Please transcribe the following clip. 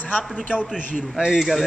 Rápido que autogiro. Aí, galera.